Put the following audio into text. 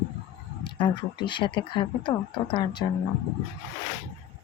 আর রুটির সাথে খাবে তো তার জন্য।